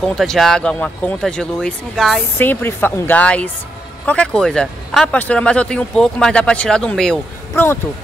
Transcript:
Conta de água, uma conta de luz, um gás. Sempre um gás, qualquer coisa. Ah, pastora, mas eu tenho um pouco, mas dá para tirar do meu. Pronto.